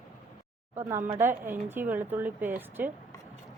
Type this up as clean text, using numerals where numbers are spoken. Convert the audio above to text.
അപ്പോൾ നമ്മുടെ ഇഞ്ചി വെളുത്തുള്ളി പേസ്റ്റ്.